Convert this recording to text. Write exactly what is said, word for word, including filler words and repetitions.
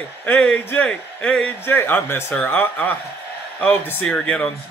A J, A J. I miss her. I, I, I hope to see her again on